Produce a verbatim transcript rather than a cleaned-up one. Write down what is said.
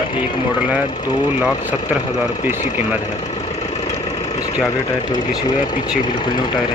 एक मॉडल है, दो लाख सत्तर हज़ार रुपये इसकी कीमत है। इसके आगे टायर थोड़ी घिसी हुई है, पीछे बिल्कुल न्यू टायर है।